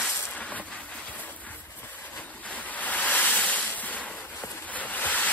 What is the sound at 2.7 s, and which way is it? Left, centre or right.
Boat, left.